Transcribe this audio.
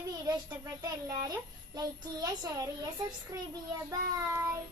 Video ഇഷ്ടപ്പെട്ട എല്ലാവരും like ചെയ്യുക, ഷെയർ ചെയ്യുക, സബ്സ്ക്രൈബ് ചെയ്യുക. ബൈ.